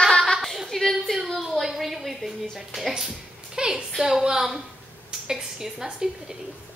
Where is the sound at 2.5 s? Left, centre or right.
Centre.